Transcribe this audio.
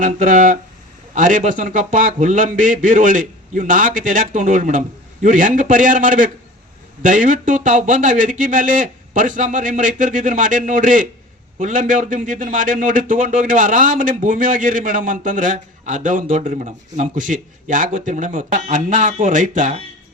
ನಂತರ ಅರೆ ಬಸವನಕೊಪ್ಪ, ಹುಲ್ಲಂಬಿ, ಬೀರುವಳ್ಳಿ, ಇವು ನಾಲ್ಕು ತೆಲ್ಯಾಕ ತೊಗೊಂಡು ಹೋಗ್ರಿ ಮೇಡಮ್. ಇವ್ರು ಹೆಂಗೆ ಪರಿಹಾರ ಮಾಡ್ಬೇಕು? ದಯವಿಟ್ಟು ತಾವು ಬಂದು ಆ ವೇದಿಕೆ ಮೇಲೆ ಪರಶುರಾಮ ನಿಮ್ಮ ರೈತರದ್ದು ಇದನ್ನ ಮಾಡೇನ್ ನೋಡ್ರಿ, ಹುಲ್ಲಂಬಿ ಅವ್ರದ್ದು ನಿಮ್ದು ಇದನ್ನ ಮಾಡೇನ್ ನೋಡ್ರಿ, ತಗೊಂಡೋಗಿ ನೀವು ಆರಾಮ ನಿಮ್ಮ ಭೂಮಿ ಆಗಿರ್ರಿ ಮೇಡಮ್ ಅಂತಂದ್ರೆ ಅದ ಒಂದು ದೊಡ್ಡ್ರಿ ಮೇಡಮ್ ನಮ್ಮ ಖುಷಿ. ಯಾಕೆ ಗೊತ್ತಿಲ್ಲ ಮೇಡಮ್, ಇವತ್ತು ಅನ್ನ ಹಾಕೋ ರೈತ.